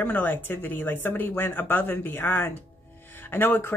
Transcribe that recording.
Criminal activity, like somebody went above and beyond. I know